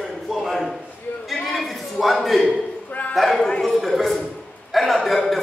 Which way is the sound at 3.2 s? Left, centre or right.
Centre.